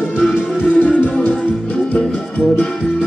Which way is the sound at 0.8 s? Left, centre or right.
Left.